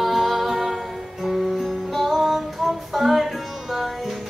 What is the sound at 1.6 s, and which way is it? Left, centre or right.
Music, centre.